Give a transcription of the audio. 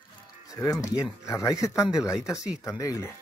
Se ven bien. Las raíces están delgaditas, sí, están débiles.